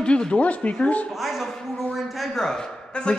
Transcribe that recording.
Do the door speakers. Who buys a four-door Integra? That's like